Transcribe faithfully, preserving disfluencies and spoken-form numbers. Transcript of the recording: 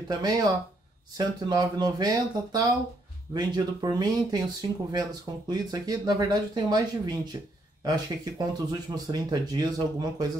Também, ó, cento e nove reais e noventa centavos, tal, vendido por mim, tenho cinco vendas concluídas aqui. Na verdade, eu tenho mais de vinte. Eu acho que aqui conta os últimos trinta dias, alguma coisa.